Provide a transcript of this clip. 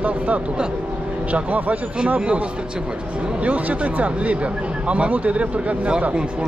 Al statului. Da. Și acum faceți un abuz. Și dumneavoastră ce faceți? Nu, eu sunt cetățean liber. Am mai multe drepturi ca dumneavoastră. Fac conform.